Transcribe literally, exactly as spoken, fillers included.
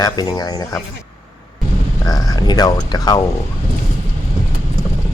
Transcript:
เป็นยังไงนะครับ อ่าอันนี้เราจะเข้า